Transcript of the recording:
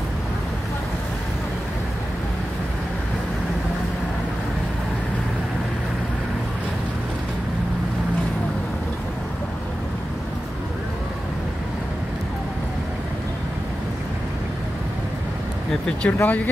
May picture na kayo.